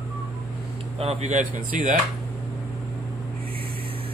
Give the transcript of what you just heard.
I don't know if you guys can see that.